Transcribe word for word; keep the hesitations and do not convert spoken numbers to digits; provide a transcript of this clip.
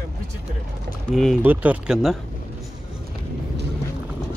Б четыре. Б төрт экен да.